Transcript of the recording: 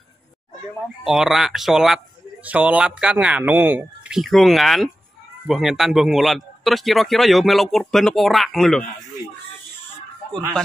Ora salat, salat kan nganu, bingung kan? Mbuh ngetan mbuh ngulon. Terus kira-kira ya melu kurban apa ora ngono lho. Kurban.